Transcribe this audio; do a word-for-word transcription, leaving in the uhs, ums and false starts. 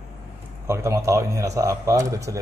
Kalau kita mau tahu ini rasa apa, kita bisa lihat.